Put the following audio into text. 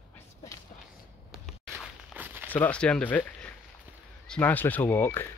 Asbestos. So that's the end of it. It's a nice little walk.